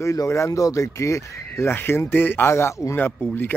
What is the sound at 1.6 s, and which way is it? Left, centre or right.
Speech, left.